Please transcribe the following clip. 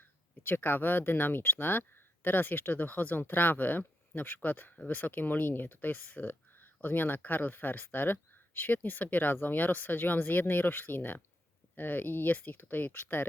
Ciekawe, dynamiczne. Teraz jeszcze dochodzą trawy, na przykład wysokie molinie. Tutaj jest odmiana Karl Förster. Świetnie sobie radzą. Ja rozsadziłam z jednej rośliny i jest ich tutaj 4.